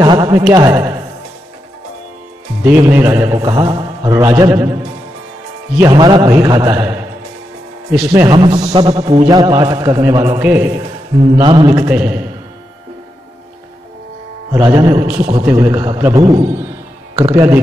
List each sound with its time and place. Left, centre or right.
0.0 s speech: centre
2.6 s speech: centre
5.8 s speech: centre
8.1 s speech: centre
14.5 s speech: centre